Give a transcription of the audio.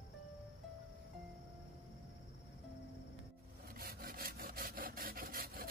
(no speech)